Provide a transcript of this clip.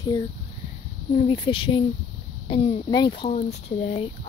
Here. I'm going to be fishing in many ponds today.